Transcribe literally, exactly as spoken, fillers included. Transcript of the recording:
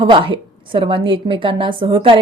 हवं आहे. सर्वांनी एकमेकांना सहकार्य.